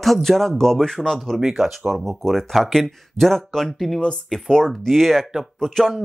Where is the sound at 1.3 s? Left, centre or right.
Centre.